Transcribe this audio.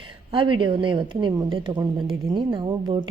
ಆ ವಿಡಿಯೋನ ಇವತ್ತು ನಿಮ್ಮ ಮುಂದೆ ತೊಗೊಂಡು ಬಂದಿದ್ದೀನಿ. ನಾವು ಬೋಟಿಂಗ್.